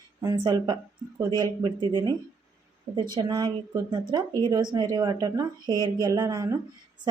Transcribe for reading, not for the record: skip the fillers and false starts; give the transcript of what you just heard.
ಒಂದು ಸ್ವಲ್ಪ ಕುದಿಯಲಿಕ್ಕೆ ಬಿಡ್ತಿದ್ದೀನಿ. ಇದು ಚೆನ್ನಾಗಿ ಕುದ್ದ ನಂತರ ಈ ರೋಸ್ಮೇರಿ ವಾಟರ್ನ ಹೇರ್ಗೆಲ್ಲ ನಾನು.